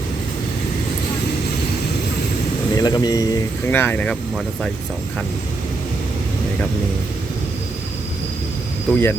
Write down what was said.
ตรงนี้แล้วก็มีข้างหน้าอีกนะครับ มอเตอร์ไซค์อีก2คัน นี่ครับมี ตู้เย็น